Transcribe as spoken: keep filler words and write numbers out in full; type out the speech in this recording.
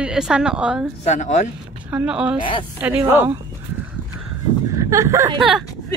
Sana all. Sana all? Sana all. Yes. Ready, wow.